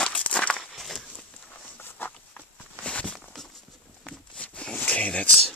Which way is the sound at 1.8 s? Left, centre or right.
Left.